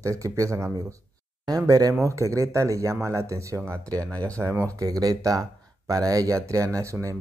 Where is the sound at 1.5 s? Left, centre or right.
Right.